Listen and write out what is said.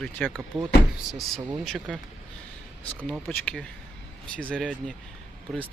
Відкриття капота, все з салончика, з кнопочки, всі зарядні пристрої.